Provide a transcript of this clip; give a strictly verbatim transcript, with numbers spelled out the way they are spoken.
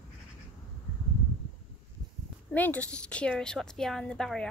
Moondust is curious what's behind the barrier.